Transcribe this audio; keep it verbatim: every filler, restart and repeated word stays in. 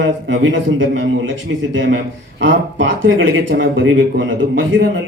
Veena Sundar ma'am, Lakshmi Siddaiah ma'am, ಆ ಪಾತ್ರಗಳಿಗೆ ಚೆನ್ನಾಗಿ ಬರೀಬೇಕು ಅನ್ನೋದು ಮಹಿರಾನಲ್ಲಿ.